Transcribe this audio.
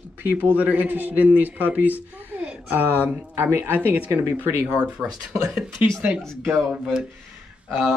people that are interested in these puppies. I mean, I think it's going to be pretty hard for us to let these things go, but.